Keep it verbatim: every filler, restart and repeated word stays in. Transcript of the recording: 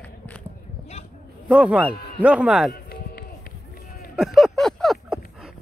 Nochmal, nochmal.